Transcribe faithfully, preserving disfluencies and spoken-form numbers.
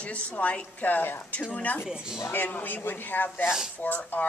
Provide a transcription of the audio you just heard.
Just like uh, Yeah, tuna, and we would have that for our.